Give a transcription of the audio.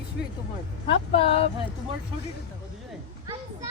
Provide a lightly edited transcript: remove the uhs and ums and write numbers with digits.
তোমার হাপ। হ্যাঁ, তোমার শরীরে দাও।